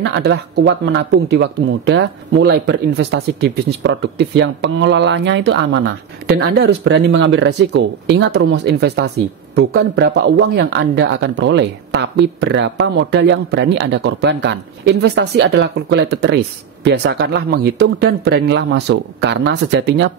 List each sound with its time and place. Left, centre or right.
0.0 s speech: right